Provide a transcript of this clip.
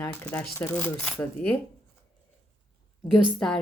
Arkadaşlar olursa diye göster.